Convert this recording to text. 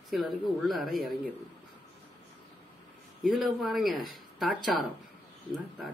சிலருக்கு உள்ளார இறங்கிடுது. இதில் பாருங்க, தாச்சாரம். என்ன?